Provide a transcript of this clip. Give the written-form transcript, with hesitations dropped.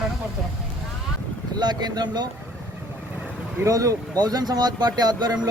కోరుతున్నాం. జిల్లా కేంద్రంలో ఈరోజు బహుజన్ సమాజ్ పార్టీ ఆధ్వర్యంలో.